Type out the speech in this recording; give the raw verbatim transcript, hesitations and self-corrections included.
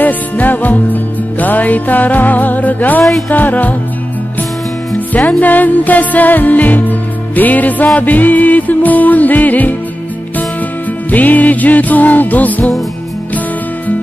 Nə vaxt qaytarar, qaytarar. Səndən təsəlli bir zabit mundiri, bir cüt ulduzlu.